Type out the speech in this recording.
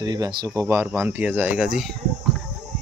सभी भैंसों को बाहर बांध दिया जाएगा जी।